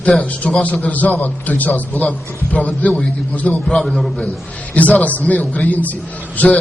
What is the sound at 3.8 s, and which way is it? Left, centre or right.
Speech, centre.